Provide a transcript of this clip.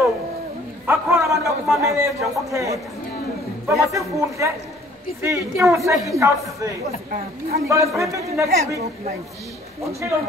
Bakhona abantu bakumameleyo nje ukuthetha. So masivundle sinyuse iikawusi zethu. So as we meet next week, utshilo.